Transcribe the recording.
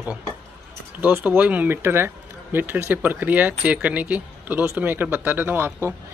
तो दोस्तों वही मीटर है, मीटर से प्रक्रिया है चेक करने की। तो दोस्तों मैं एक बार बता देता हूँ आपको।